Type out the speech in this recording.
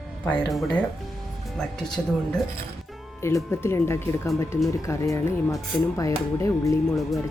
പയറും കൂടെ വറ്റിച്ചതുകൊണ്ട്. എളുപ്പത്തിൽ ഉണ്ടാക്കിയെടുക്കാൻ പറ്റുന്ന ഒരു കറിയാണ് ഈ മത്തനും പയറും കൂടെ ഉള്ളി മുളകും.